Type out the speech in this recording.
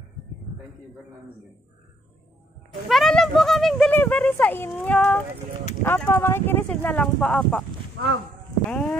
Timekeeper namin yun. Meron lang po kaming delivery sa inyo. Apa, makikireceive na lang po, apa. Ma'am!